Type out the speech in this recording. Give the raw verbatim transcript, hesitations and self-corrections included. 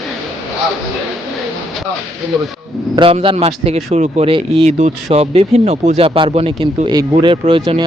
রমজান মাস থেকে শুরু করে ঈদ উৎসব, বিভিন্ন পূজা পার্বণে কিন্তু এই গুড়ের প্রয়োজনীয়।